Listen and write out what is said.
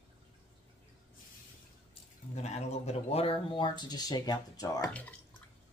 I'm going to add a little bit of water more to just shake out the jar.